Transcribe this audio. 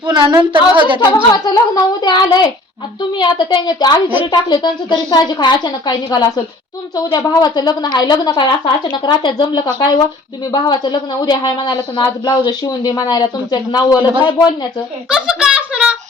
पुन्हा नंतर राहू द्या अहो, तुमच्या त्यांचे. भावाचं लग्न उद्या आलंय आणि तुम्ही आता त्यांनी ते आधी तरी टाकले, त्यांचं तरी साहजिक आहे, अचानक काय निघालं असेल. तुमचं उद्या भावाचं लग्न आहे, लग्न काय असं अचानक रात्यात जमलं का काय व? तुम्ही भावाचं लग्न उद्या आहे म्हणायला तर आज ब्लाऊज शिवून दे म्हणायला तुमचं एक नाव आलं काय बोलण्याचं. कसं काय असं ना?